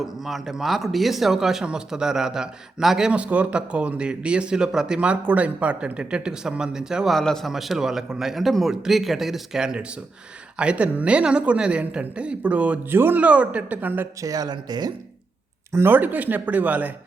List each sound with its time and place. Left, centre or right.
0.0 s a man's voice: centre
3.1 s speech: right
4.9 s speech: right
7.1 s a man's voice: centre
7.4 s a man's voice: centre; by 12.8 s right
12.9 s speech: right
13.1 s speech: right
15.8 s speech: right